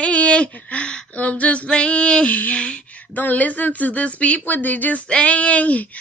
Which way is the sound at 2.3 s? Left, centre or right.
Left.